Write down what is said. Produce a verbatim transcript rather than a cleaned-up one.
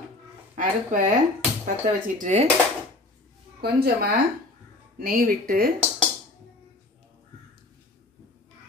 அடுப்பை பற்ற வச்சிட்டு கொஞ்சமாக நெய் விட்டு.